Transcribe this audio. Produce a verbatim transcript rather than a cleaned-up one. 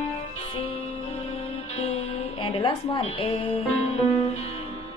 C, D, and the last one, A.